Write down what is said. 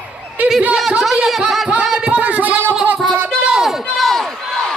If you're Jamaican, call the parish where you come from. No! No!